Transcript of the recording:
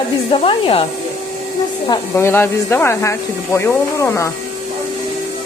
Bizde var ya. Nasıl? Ha, boyalar bizde var. Her türlü boya olur ona.